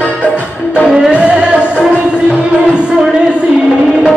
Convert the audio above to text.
सुन सी, सुन सी।